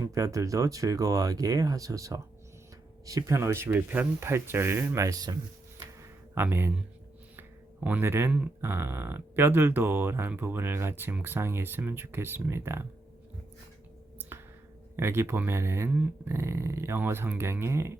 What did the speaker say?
뼈들도 즐거워하게 하소서. 시편 51편 8절 말씀. 아멘. 오늘은 뼈들도라는 부분을 같이 묵상했으면 좋겠습니다. 여기 보면은 영어 성경에